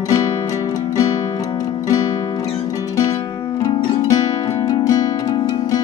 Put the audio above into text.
(no speech)